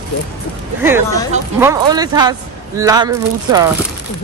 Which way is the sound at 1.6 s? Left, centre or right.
Centre.